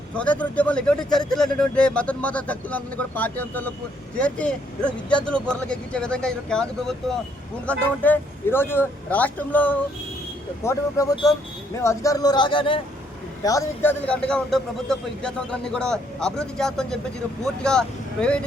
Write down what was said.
స్వతంత్ర ఉద్యమంలో ఎటువంటి చరిత్ర లేనటువంటి మతోన్మాద శక్తులందరినీ కూడా పాఠ్యాంశాల్లో చేర్చి ఈరోజు విద్యార్థులు బుర్రలకు ఎక్కించే విధంగా ఈరోజు కేంద్ర ప్రభుత్వం పూనుకుంటూ ఉంటే, ఈరోజు రాష్ట్రంలో కూటమి ప్రభుత్వం మేము అధికారంలో రాగానే పేద విద్యార్థులకు అండగా ఉంటూ ప్రభుత్వ విద్యా సంస్థలన్నీ కూడా అభివృద్ధి చేస్తామని చెప్పేసి ఈరోజు పూర్తిగా ప్రైవేట్.